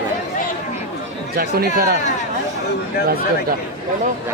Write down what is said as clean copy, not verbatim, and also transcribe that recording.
জাকুনিপাড়া রাজগড্ডা।